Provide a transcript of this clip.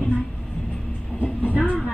ます。ドアは。